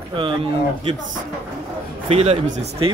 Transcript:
Gibt es Fehler im System.